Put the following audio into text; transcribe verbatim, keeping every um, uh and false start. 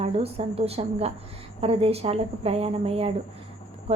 సంతోషంగా పరదేశాలకు ప్రయాణమయ్యాడు.